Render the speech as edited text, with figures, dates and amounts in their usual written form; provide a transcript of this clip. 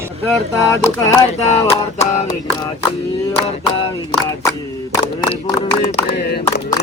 करता दुःखहर्ता वार्ता विघ्नाची, वार्ता विघ्नाची, पूर्वी पूर्वी प्रेम पूर्वी.